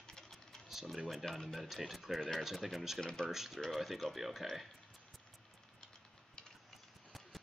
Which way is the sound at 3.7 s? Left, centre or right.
Centre.